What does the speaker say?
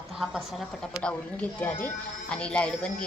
आता हा पसारा पटापट आवरून घेते आधी आणि लाईट पण.